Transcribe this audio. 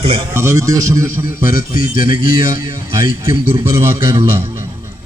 മതവിദ്വേഷം പരത്തി ജനകീയ ഐക്യം ദുർബലമാക്കാനുള്ള.